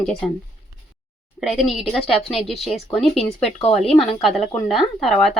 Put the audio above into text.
చేశాను. ఇక్కడైతే నీట్గా స్టెప్స్ని అడ్జస్ట్ చేసుకొని పిన్స్ పెట్టుకోవాలి మనం కదలకుండా. తర్వాత.